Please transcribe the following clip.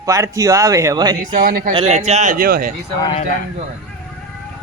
પાર્થિવ આવે હે ભાઈ, એટલે ચા જો હે.